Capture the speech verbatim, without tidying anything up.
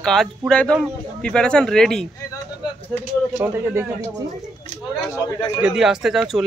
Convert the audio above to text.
কাজ পুরো একদম প্রিপারেশান রেডি। তোমাদেরকে দেখিয়ে দিচ্ছি, যদি আসতে চাও চলে।